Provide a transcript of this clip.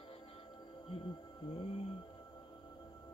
Yeah.